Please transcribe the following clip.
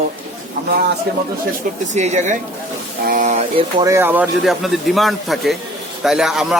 আমরা আজকের মতো শেষ করতেছি এই জায়গায়। এরপরে আবার যদি আপনাদের ডিমান্ড থাকে তাহলে আমরা।